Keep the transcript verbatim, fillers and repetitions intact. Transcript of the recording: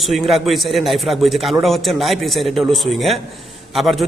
Swing রাখবো, এই সাইডে নাইফ রাখবো। এই যে কালোটা হচ্ছে নাইফ, এই সাইডেটা হলো সুইং। হ্যাঁ, আবার যদি।